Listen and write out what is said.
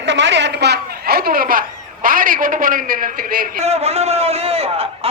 இந்த மாதிரி ஆட்டுப்பா, அவுத்து விடுங்கப்பா. பாடி கொண்டு போகணும்னு நினைச்சுக்கிட்டே இருக்கீங்க. பொன்னமராவதி.